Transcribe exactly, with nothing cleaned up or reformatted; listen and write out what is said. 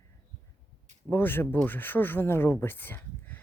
Боже, Боже, що ж воно робиться?